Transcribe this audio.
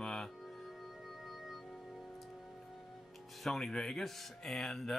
Sony Vegas, and